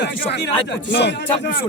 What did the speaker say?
2500, আয় 2500, 2600।